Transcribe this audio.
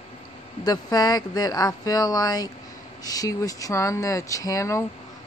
The fact that I feel like she was trying to channel